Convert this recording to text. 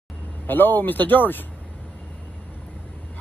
Hello, Mr. George.